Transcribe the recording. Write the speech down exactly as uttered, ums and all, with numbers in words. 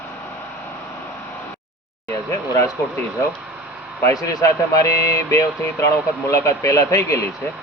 છે. હું રાજકોટથી છું. ભાઈશ્રી સાથે મારી બેથી ત્રણ વખત મુલાકાત પહેલાં થઈ ગયેલી છે.